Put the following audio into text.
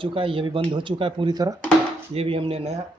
चुका है, ये भी बंद हो चुका है पूरी तरह। ये भी हमने नया।